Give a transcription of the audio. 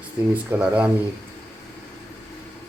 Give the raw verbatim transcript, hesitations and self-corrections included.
Z tymi skalarami.